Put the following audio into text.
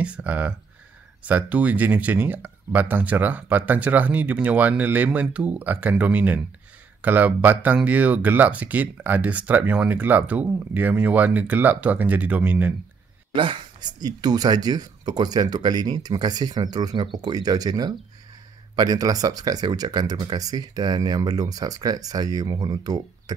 Satu jenis macam ni, batang cerah. Batang cerah ni dia punya warna lemon tu akan dominan. Kalau batang dia gelap sikit, ada stripe yang warna gelap tu, dia punya warna gelap tu akan jadi dominan. Lah, itu saja perkongsian untuk kali ini. Terima kasih kerana terus dengan Pokok Hijau Channel. Pada yang telah subscribe, saya ucapkan terima kasih. Dan yang belum subscribe, saya mohon untuk